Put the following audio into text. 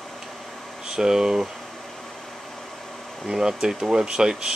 So I'm going to update the website.